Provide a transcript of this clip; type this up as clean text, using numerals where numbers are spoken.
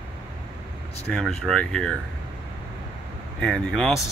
It's damaged right here. And you can also